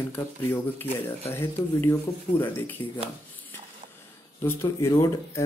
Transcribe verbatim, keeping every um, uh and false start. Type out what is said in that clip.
का प्रयोग किया जाता है। तो वीडियो को पूरा देखिएगा। दोस्तों, इरोड।